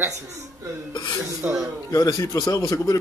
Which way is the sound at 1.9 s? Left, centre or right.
Left.